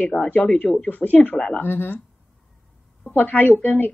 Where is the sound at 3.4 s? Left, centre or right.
Left.